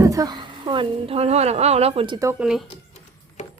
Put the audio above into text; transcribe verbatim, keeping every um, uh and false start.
เถอะฮ้อนฮ้อนฮ้อนเอาเอาแล้วฝนสิตกอันนี้